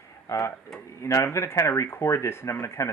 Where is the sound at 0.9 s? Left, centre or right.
Left.